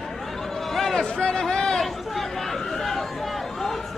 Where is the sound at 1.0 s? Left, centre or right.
Left.